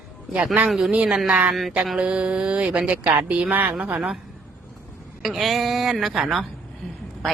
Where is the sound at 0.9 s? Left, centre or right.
Centre.